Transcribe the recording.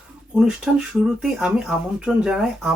অনুষ্ঠান শুরুতেই আমি আমন্ত্রণ জানাই।